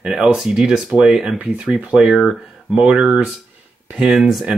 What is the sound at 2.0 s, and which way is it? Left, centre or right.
Speech, centre.